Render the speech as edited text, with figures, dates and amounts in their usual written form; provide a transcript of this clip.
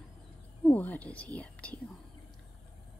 What is he up to?